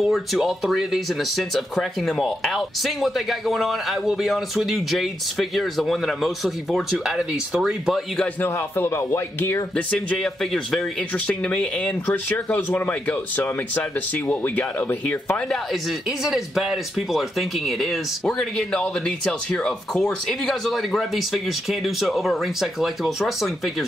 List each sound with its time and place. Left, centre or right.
0.0 s speech: centre
8.4 s speech: left
10.1 s speech: centre; by 15.3 s left
15.3 s speech: centre
16.1 s speech: centre